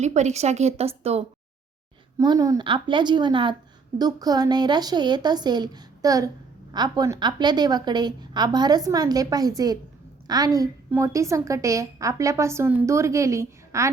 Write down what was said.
परीक्षा घेत असतो. म्हणून आपल्या जीवनात दुःख, नैराश्य येत असेल तर आपण आपल्या देवाकडे आभारच मानले पाहिजेत आणि मोठी संकटे आपल्यापासून दूर गेली. आणि.